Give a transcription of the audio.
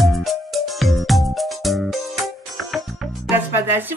Господа,